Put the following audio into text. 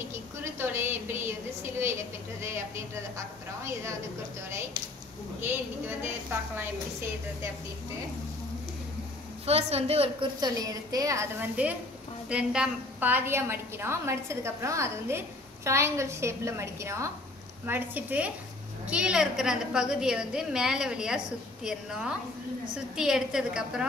இன்னைக்கு குருத்தோலை எப்படி வந்து சிலுவையில் பின்னுறது அப்படின்றத பார்க்க போகிறோம். இதுதான் வந்து குருத்தோலை. ஓகே, இன்றைக்கி வந்து பார்க்கலாம் எப்படி செய்கிறது அப்படின்ட்டு. ஃபர்ஸ்ட் வந்து ஒரு குருத்தோலை எடுத்து அதை வந்து ரெண்டாம் பாதியாக மடிக்கணும். மடித்ததுக்கப்புறம் அது வந்து ட்ரையாங்கிள் ஷேப்பில் மடிக்கணும். மடிச்சுட்டு கீழே இருக்கிற அந்த பகுதியை வந்து மேலே வழியாக சுற்றிடணும். சுற்றி எடுத்ததுக்கப்புறம்.